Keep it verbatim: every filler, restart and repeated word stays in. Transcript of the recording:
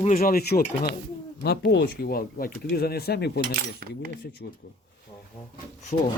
Лежали чітко, на, на полочки, Вал- Вадька, туди занесемо і под навісик, і буде все чітко. Ага. Що?